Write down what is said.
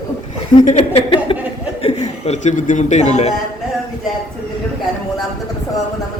കുറച്ച് ബുദ്ധിമുട്ടായിരുന്നല്ലേ? സാധാരണ വിചാരിച്ചതിലും, കാരണം മൂന്നാമത്തെ പ്രസവമാകുമ്പോൾ നമ്മൾ.